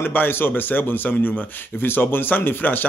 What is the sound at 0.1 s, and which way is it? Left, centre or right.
A man's voice, left.